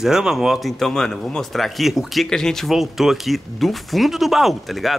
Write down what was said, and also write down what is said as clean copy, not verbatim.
Amam a moto, então, mano, eu vou mostrar aqui o que que a gente voltou aqui do fundo do baú, tá ligado?